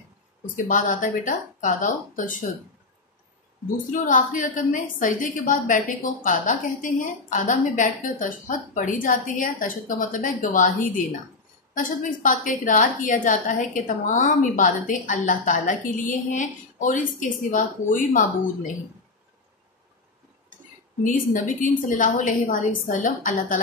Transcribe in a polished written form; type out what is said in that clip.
उसके बाद आता है बेटा कादा तशहुद। दूसरी और आखिरी रकत में सजदे के बाद बैठे को कादा कहते हैं। कादा में बैठकर तशहद पढ़ी जाती है। तशहद का मतलब है गवाही देना। तशहद में इस बात का इकरार किया जाता है कि तमाम इबादतें अल्लाह ताला के लिए हैं और इसके सिवा कोई माबूद नहीं। नीज़ नबी करीम सल्लल्लाहु अलैहि वसल्लम अल्लाह ताला।